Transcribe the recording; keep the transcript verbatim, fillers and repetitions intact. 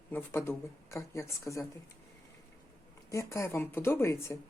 До вподоби, як, як сказати. Яка вам подобається?